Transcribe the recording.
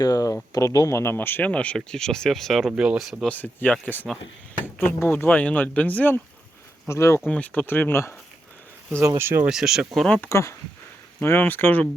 Продумана машина, що в ті часи все робилося досить якісно. Тут був 2.0 бензин, можливо, комусь потрібно, залишилася ще коробка. Ну, я вам скажу,